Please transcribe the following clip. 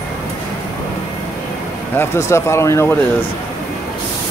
Half the stuff I don't even know what it is.